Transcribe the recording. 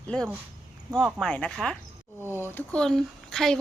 เริ่ม งอกใหม่นะคะ โอ้ทุกคนไข้